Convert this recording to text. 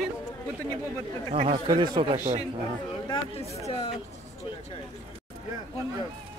Вот у него вот это Ага, колесо такое. Аршин. Ага. Да, то есть он.